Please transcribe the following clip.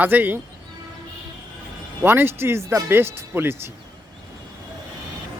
কাজেই honesty is the best policy.